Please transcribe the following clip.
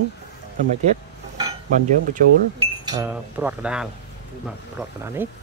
ធ្វើម៉េចទៀតបានយើងបញ្ចូលព្រាត់កដាលបាទព្រាត់កដាលនេះ។